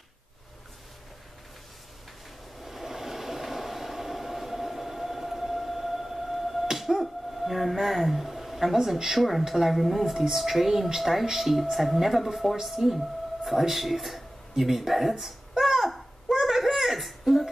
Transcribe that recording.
You're a man. I wasn't sure until I removed these strange thigh sheaths I've never before seen. Thigh sheath? You mean pants? Ah! Where are my pants? Look.